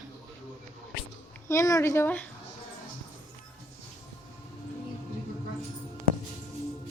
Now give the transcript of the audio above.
ಏನು ನೋಡಿದವ?